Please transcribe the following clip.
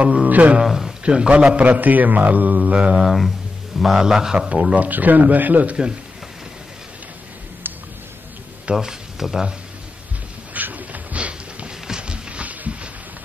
כל הפרטים על מהלך הפעולות שלכם. כן, בהחלט, כן. טוב, תודה.